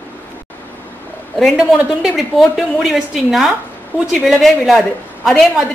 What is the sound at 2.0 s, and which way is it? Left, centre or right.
A woman's voice, centre.